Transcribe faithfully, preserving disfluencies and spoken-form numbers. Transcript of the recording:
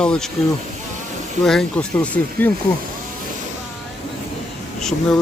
Паличкою легенько струсив пінку, щоб не.